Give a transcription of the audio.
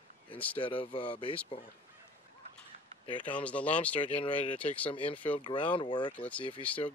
instead of baseball. Here comes the Lumpster getting ready to take some infield groundwork. Let's see if he still